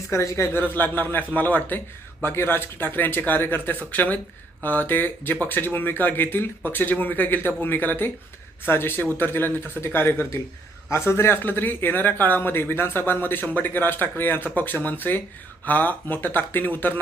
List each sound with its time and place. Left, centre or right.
0.1 s speech: left
0.6 s a man's voice: left